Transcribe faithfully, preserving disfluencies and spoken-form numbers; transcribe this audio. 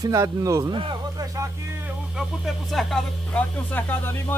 Final de novo, né? É, eu vou deixar aqui, eu botei pro cercado, tem um cercado ali, mas...